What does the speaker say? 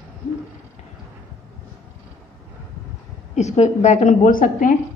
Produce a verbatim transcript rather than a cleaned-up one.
इसको व्याकरण बोल सकते हैं।